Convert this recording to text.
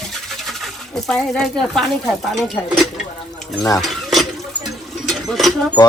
পানি খায়, পানি খায়। না।